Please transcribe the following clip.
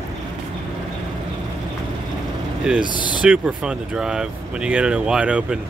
It is super fun to drive when you get it wide open.